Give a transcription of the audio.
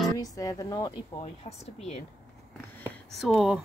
There he's there, the naughty boy has to be in. So